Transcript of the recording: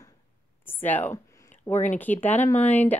So we're going to keep that in mind.